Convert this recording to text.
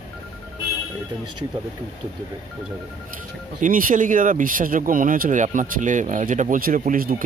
এটা নিশ্চয়ই তাদেরকে উত্তর দেবে, বোঝাবে। ইনিশিয়ালি কি দাদা বিশ্বাসযোগ্য মনে হয়েছিল যে আপনার ছেলে যেটা বলছিল পুলিশ দু